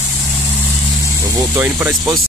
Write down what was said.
Tô indo para a exposição.